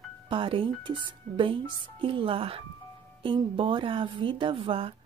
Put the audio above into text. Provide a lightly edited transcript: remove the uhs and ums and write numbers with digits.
Parentes, bens e lar, embora a vida vá.